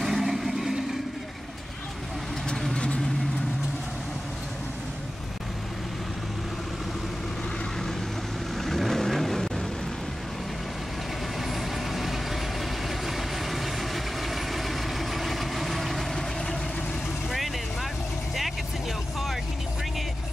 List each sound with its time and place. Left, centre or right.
0.0 s vehicle: centre
2.7 s vehicle: left
8.5 s vehicle: centre
11.4 s vehicle: centre